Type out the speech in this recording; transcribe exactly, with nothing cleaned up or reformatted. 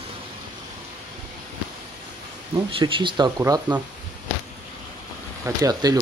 Ну, все чисто, аккуратно. Хотя отелю